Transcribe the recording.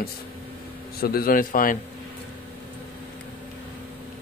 So this one is fine.